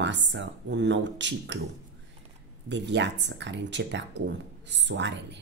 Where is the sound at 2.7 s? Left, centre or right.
Right.